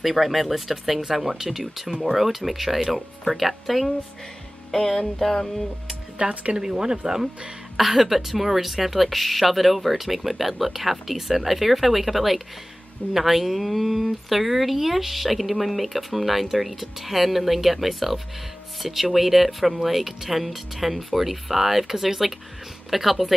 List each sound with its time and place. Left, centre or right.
0.0 s speech: centre
4.6 s music: centre
6.1 s speech: right
6.6 s speech: right
7.7 s speech: centre